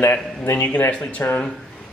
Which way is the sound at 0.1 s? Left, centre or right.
Left.